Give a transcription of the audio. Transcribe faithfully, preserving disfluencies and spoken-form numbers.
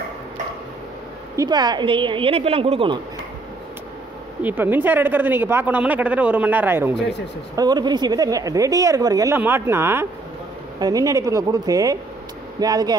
இப்போ இந்த இ- இணைப்பெல்லாம் கொடுக்கணும். இப்போ மின்சாரம் எடுக்கிறது நீங்கள் பார்க்கணும்னா கிட்டத்தட்ட ஒரு மணி நேரம் ஆயிரும் உங்களுக்கு. சரி சரி சரி. அது ஒரு பிரிசி வந்து ரெடியாக இருக்கு பாருங்க. எல்லாம் மாட்டினா அது மின் இணைப்பு இங்கே கொடுத்து அதுக்கு.